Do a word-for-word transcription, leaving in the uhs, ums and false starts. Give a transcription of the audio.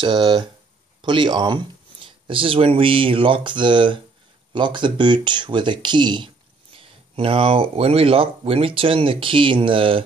Uh, pulley arm. This is when we lock the lock the boot with a key. Now when we lock when we turn the key in the